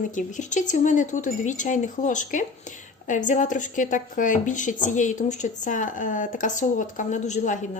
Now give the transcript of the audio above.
Гірчиці у мене тут 2 чайних ложки. Взяла трошки так більше цієї, тому що ця така солодка, вона дуже лагідна.